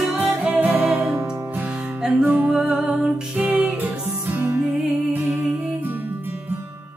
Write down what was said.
An end, and the world keeps spinning.